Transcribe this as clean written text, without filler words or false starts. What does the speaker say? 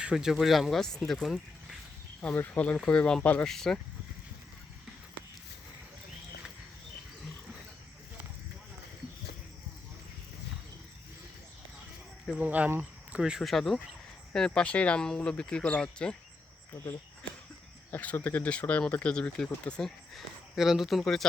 সূর্যপুরী আম গাছ, দেখুন আমের ফলন খুবই বাম্পার আসছে। এবং আম খুবই সুস্বাদু। এর পাশেই আমগুলো বিক্রি করা হচ্ছে, 100 থেকে 150 টাকার মতো কেজি বিক্রি করতেছে। এগুলো নতুন করে।